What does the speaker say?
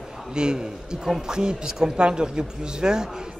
Y compris, puisqu'on parle de Rio plus 20,